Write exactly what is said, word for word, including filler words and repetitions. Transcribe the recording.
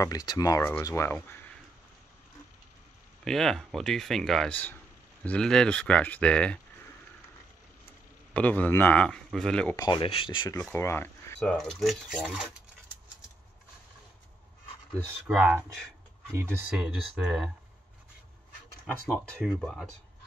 Probably tomorrow as well. But yeah, what do you think, guys? There's a little scratch there, but other than that, with a little polish, this should look all right. So this one, the scratch, you just see it just there. That's not too bad.